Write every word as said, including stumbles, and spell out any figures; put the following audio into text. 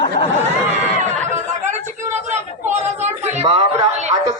लगाडी चिकवू ना तुला पोरं जोड. बापरे, आता.